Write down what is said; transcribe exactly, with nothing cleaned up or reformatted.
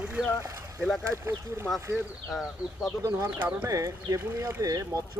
এলাকায় প্রচুর মাছের উৎপাদন হওয়ার কারণে টেবুনিয়াতে মৎস্য।